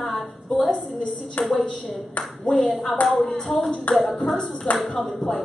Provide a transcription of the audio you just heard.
I bless in this situation when I've already told you that a curse was going to come in play?